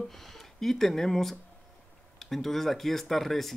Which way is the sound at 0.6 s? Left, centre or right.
Centre.